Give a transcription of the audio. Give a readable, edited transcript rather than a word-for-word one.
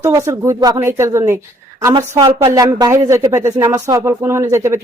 বছর ঘুরবো এখন এইটার জন্য। আমার সওয়াল পারলে আমি বাইরে যেতে পারতেছি না, আমার সওয়াল কোনো যেতে পারতেছি।